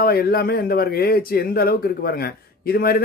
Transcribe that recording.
எல்லாமே எந்த பாருங்க, ஏஹெச் எந்த அளவுக்கு இருக்கு பாருங்க. இது மாதிரி.